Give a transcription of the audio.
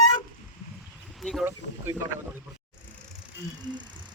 ಈಗ ನೋಡೋಕೆ ಕೈ ನೋಡಿ.